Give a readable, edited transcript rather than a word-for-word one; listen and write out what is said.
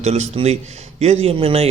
తెలుస్తుంది. ఏది ఏమైనా.